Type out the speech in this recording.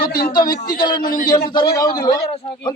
ಇವತ್ತು ಇಂಥ ವ್ಯಕ್ತಿಗಳನ್ನು ನಿಮ್ಗೆ ಹೇಳುದು ಸರಿಯಾಗಿ ಆಗುದಿಲ್ಲ.